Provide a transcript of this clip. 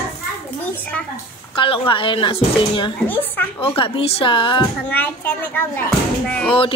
Bisa. Kalau nggak enak susunya? Bisa. Oh, nggak bisa. Pengajian kalau nggak enak. Oh.